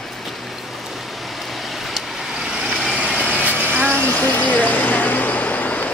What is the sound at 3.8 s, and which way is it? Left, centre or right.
Vehicle, left.